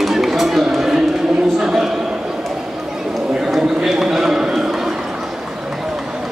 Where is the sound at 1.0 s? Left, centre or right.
Centre.